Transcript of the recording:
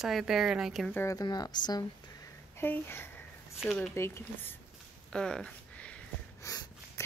Side there, and I can throw them out some hay so that they can